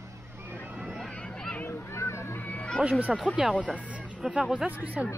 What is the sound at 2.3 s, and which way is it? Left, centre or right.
Music, left.